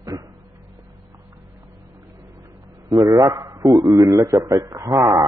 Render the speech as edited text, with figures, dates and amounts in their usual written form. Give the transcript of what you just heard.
เมื่อรักผู้อื่นแล้วจะไปฆ่า